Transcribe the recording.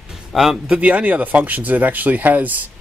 But the only other functions it actually has